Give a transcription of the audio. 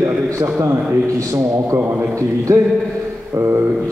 Avec certains et qui sont encore en activité,